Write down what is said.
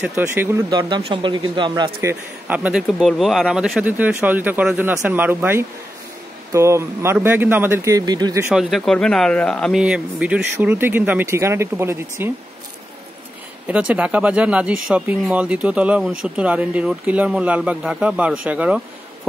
তো সেগুলোর দরদাম সম্পর্কে কিন্তু আমরা আজকে আপনাদেরকে বলবো। আর আমাদের সাথে সহযোগিতা করার জন্য আছেন মারুফ ভাই। তো মারুফ ভাই কিন্তু আমাদেরকে ভিডিওতে সহযোগিতা করবেন। আর আমি ভিডিওর শুরুতেই কিন্তু আমি ঠিকানাটা একটু বলে দিচ্ছি। এটা হচ্ছে ঢাকা বাজার নাজির শপিং মল, দ্বিতীয় তলা, 69 RND road, কিল্লার মোড়, লালবাগ, ঢাকা 1211।